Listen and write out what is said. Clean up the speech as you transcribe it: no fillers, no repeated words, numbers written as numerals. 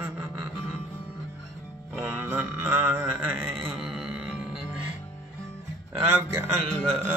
On my mind. I've got love.